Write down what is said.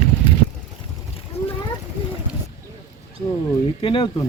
তো এখানেও তো।